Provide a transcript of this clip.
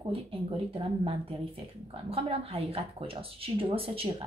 کلی انگاری دارم منطقی فکر می‌کنم، می‌خوام برم حقیقت کجاست، چی درسته چی.